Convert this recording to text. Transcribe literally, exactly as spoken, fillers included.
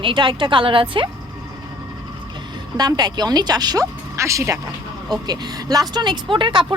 এটা একটা কালার আছে, দামটা একই, অনলি চারশো আশি টাকা। ওকে, লাস্ট অন এক্সপোর্টের কাপড়।